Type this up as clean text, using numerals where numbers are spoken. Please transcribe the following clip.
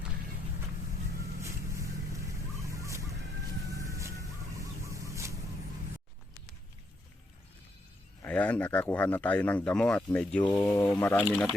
Ayan, nakakuha na tayo ng damo at medyo marami na.